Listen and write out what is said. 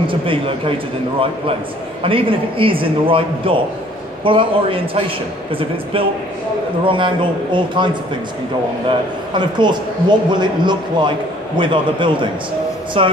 To be located in the right place. And even if it is in the right dot, what about orientation? Because if it's built at the wrong angle, all kinds of things can go on there. And of course, what will it look like with other buildings? So.